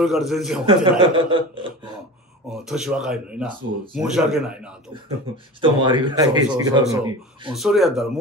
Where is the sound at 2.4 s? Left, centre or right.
Centre.